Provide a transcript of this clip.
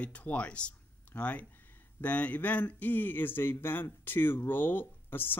Twice, right? Then event E is the event to roll a